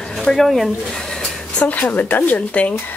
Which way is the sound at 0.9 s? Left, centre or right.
Centre.